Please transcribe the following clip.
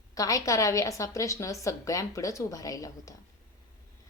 काय करावे असा प्रश्न सगळ्यांपुढंच उभा राहिला होता.